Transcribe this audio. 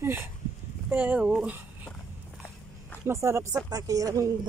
Pero masarap sa pakiramdam.